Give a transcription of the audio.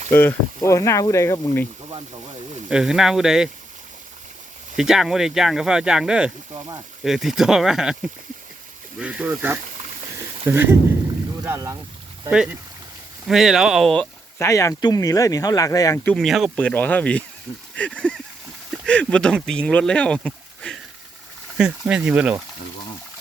เออ โอ้ หน้าผู้ใดครับมึงนี่ เขาบ้านเขาก็ได้ เออ หน้าผู้ใดสิจ้างบ่ได้จ้างก็ฟ้าวจ้างเด้อ ติดต่อมา เออ ติดต่อมา เบอร์โทรศัพท์ ดูด้านหลัง ใต้คลิป ไม่ใช่แล้วเอาสายยางจุ่มนี่เลยนี่ เขาลากสายยางจุ่มนี่ เขาก็เปิดออกเท่าพี่ บ่ต้องตีงรถแล้ว แม่นสิเบิดหรอ เอาบ่